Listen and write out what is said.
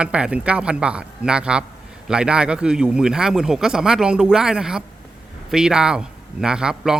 8,000 ถึง 9,000 บาทนะครับรายได้ก็คืออยู่ 15,000 16,000ก็สามารถลองดูได้นะครับ ฟรีดาวน์นะครับลอง